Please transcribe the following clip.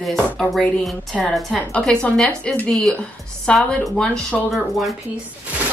This a rating 10 out of 10. Okay, so next is the solid one shoulder one piece.